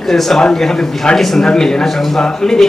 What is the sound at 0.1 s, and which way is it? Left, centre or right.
A man's voice, centre.